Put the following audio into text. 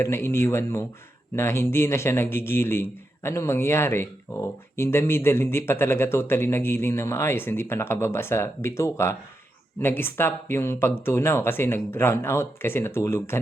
Na iniwan mo na hindi na siya nagigiling, ano mangyayari? Oo. In the middle, hindi pa talaga totally nagiling na maayos, hindi pa nakababa sa bituka, nag-stop yung pagtunaw kasi nag-run out kasi natulog ka.